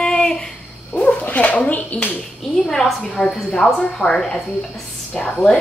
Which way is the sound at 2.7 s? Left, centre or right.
Centre.